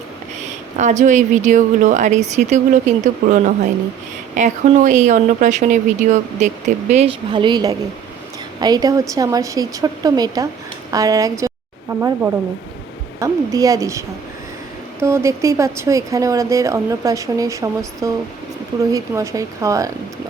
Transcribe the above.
আজও এই ভিডিওগুলো আর এই স্মৃতিগুলো কিন্তু পুরনো হয়নি। এখনও এই অন্নপ্রাশনের ভিডিও দেখতে বেশ ভালোই লাগে। আর এটা হচ্ছে আমার সেই ছোট্ট মেয়েটা, আর একজন আমার বড় মেয়ে, নাম দিয়া দিশা। তো দেখতেই পাচ্ছ এখানে ওনাদের অন্নপ্রাশনের সমস্ত পুরোহিত মশাই খাওয়া।